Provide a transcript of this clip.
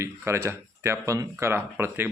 करायच्या, त्या पण करा. प्रत्येक.